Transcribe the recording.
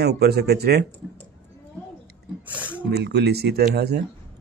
ऊपर से कचरे, बिल्कुल इसी तरह से।